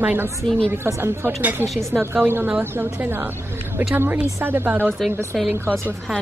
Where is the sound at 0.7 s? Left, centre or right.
Right.